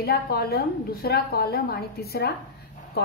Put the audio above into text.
पहिला कॉलम, दुसरा कॉलम आणि तिसरा.